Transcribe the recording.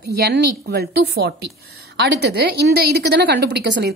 N equal to 40. அடுத்தது இந்த இதுக்கு தானே கண்டுபிடிக்க சொல்லியிருக்காங்க.